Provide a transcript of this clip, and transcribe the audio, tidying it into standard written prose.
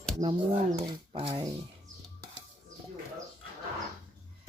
มะม่วงลงไป